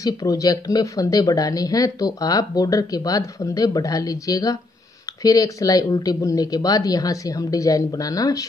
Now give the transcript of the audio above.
Project में फंदे बढ़ाने हैं तो आप बॉर्डर के बाद फंदे बढ़ा लीजिएगा। फिर एक सिलाई उल्टी बुनने के बाद यहाँ से हम डिजाइन बनाना।